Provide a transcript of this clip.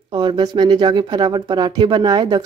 और बस मैंने जाके फटाफट पराठे बनाए।